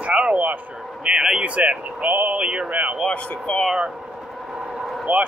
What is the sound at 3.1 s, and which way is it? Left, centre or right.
Speech, left.